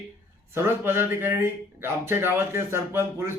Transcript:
सर्वच पदाधिकाऱ्यांनी, आमच्या गावातले सरपंच, पोलीस.